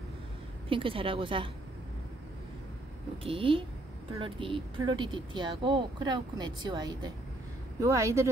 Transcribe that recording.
핑크 자라고사 여기 플로리디티하고 크라우크 매치 아이들, 요 아이들은.